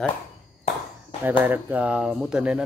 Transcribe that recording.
Đấy. Này về được motor lên.